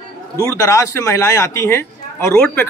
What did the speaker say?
दूर दराज से महिलाएं आती हैं और रोड पे।